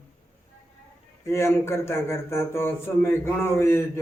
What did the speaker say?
એમ કરતાં કરતાં તો સમય ઘણો વયો.